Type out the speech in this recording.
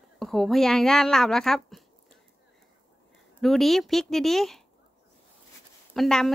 โอ้โหพยางด้านหลับแล้วครับ ดูดิพลิกดีๆมันดำ